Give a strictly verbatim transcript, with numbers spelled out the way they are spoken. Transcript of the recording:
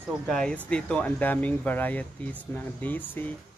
So guys, dito ang daming varieties ng daisy.